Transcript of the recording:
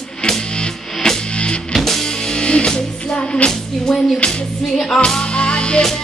You taste like whiskey when you kiss me. Oh, I get.